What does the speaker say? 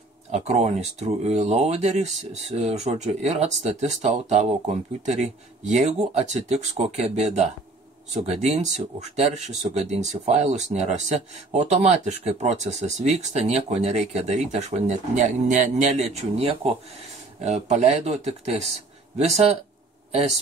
Acronis Loaderis, žodžiu, ir atstatys tau tavo kompiuterį, jeigu atsitiks kokia bėda. Sugadinsi, užterši, sugadinsi failus, nerasi, automatiškai procesas vyksta, nieko nereikia daryti, aš va net neliečiu nieko, paleidau tik tais. Visa.